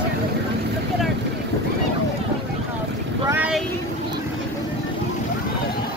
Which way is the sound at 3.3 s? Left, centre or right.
Centre.